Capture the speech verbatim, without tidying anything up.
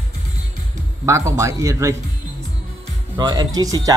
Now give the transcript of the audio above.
Ba con bảy i rờ. Rồi em Chiến xin chào.